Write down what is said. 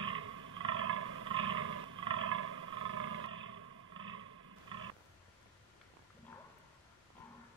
(no speech)